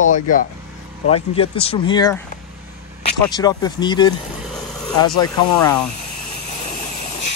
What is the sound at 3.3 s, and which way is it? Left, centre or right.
Speech, centre.